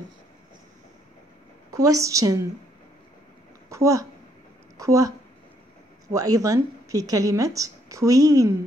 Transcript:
Question، كوا كوا. وأيضا في كلمة queen.